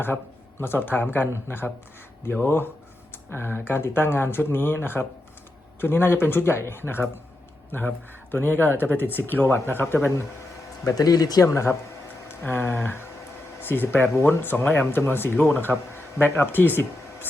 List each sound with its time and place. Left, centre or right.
0.6 s speech: left
10.8 s speech: left
11.4 s speech: left